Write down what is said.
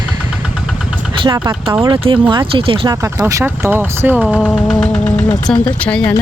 Hla pas tauv los tias mus dab tsi ces hla pas tauv sab tod xwb os. Los txog ntawm tshav yas.